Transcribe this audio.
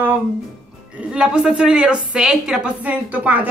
La postazione dei rossetti, la postazione di tutto quanto.